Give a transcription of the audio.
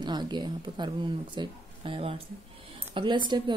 आ गया, यहाँ पर कार्बन मोनोऑक्साइड आया बाहर से। अगला स्टेप क्या?